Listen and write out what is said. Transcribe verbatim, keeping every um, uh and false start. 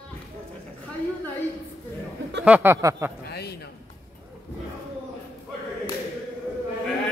かゆないっつってんの。ないの。